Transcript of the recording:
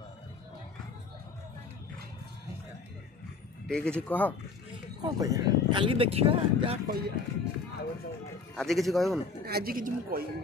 ଟିକେ କିଛି କହ। କ'ଣ କହିବା, କାଲି ଦେଖିବା ଯାହା କହିବା। ଆଜି କିଛି କହିବୁନି? ଆଜି କିଛି ମୁଁ କହିବି।